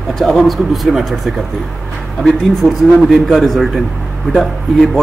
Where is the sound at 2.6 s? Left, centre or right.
Centre.